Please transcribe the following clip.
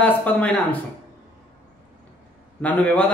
వివాదాస్పదమైన అంశం. నన్ను.